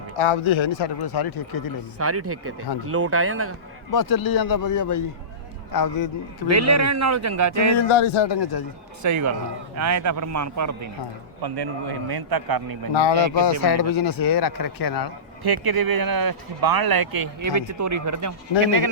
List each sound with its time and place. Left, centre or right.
0.2 s speech: left
2.0 s speech: right
3.9 s speech: left
6.5 s speech: right
7.8 s speech: left
9.0 s speech: right
11.4 s a man's voice: right
12.9 s speech: left
13.6 s speech: left
15.4 s speech: right